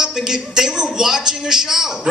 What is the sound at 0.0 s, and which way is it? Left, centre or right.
A man's voice, centre.